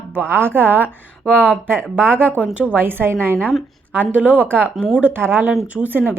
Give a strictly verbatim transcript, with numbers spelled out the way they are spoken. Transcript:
బాగా బాగా కొంచెం వయసు అయిన ఆయన, అందులో ఒక మూడు తరాలను చూసిన.